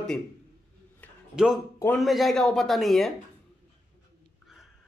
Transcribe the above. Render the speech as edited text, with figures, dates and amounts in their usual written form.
3, जो कौन में जाएगा वो पता नहीं है।